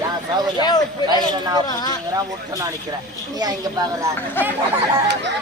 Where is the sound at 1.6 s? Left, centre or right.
Centre.